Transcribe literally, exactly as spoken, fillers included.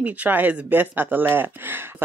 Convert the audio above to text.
He try his best not to laugh.